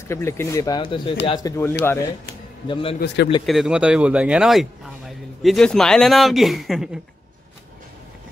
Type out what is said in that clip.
Script लिख के नहीं दे पाया हूँ, तो इस वजह से आज कुछ बोल नहीं पा रहे हैं। जब मैं इनको स्क्रिप्ट लिख के दे दूंगा तभी बोल पाएंगे, है ना भाई? हाँ भाई बिल्कुल। ये जो स्माइल है ना आपकी।